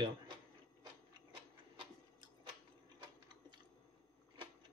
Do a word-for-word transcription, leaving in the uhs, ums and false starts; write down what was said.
Yeah.